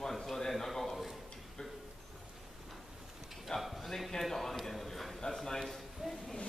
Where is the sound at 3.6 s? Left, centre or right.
Centre.